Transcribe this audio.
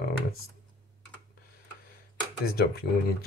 Let's this job, you will need